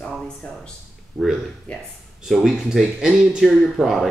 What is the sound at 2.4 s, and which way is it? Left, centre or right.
Speech, centre.